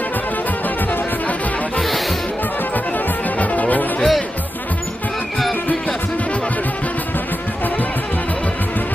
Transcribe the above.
Evo ovde.